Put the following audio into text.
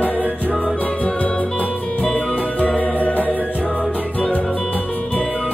Georgy girl. Hey there, Georgy girl. Hey.